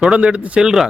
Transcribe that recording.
தொடர்ந்து எடுத்து செல்றாங்க.